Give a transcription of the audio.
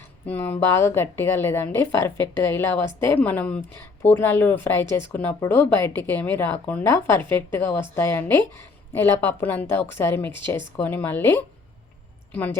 బాగా గట్టిగా లేదండి, పర్ఫెక్ట్గా ఇలా వస్తే మనం పూర్ణాలు ఫ్రై చేసుకున్నప్పుడు బయటికి ఏమీ రాకుండా పర్ఫెక్ట్గా వస్తాయండి. ఇలా పప్పునంతా ఒకసారి మిక్స్ చేసుకొని మళ్ళీ మన.